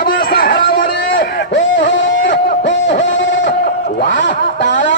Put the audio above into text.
सहरावाले. हो हो हो हो, वा, टाळ्या.